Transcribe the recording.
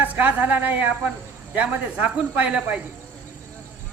का झाला नाही हे आपण त्यामध्ये झाकून पाहिलं पाहिजे.